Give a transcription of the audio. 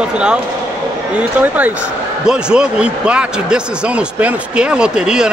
Final. E estamos aí para isso. Dois jogos, empate, decisão nos pênaltis, que é loteria, né?